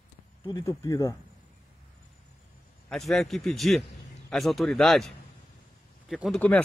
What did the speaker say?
Tudo entupido, ó. A gente vem aqui pedir às autoridades, porque quando começar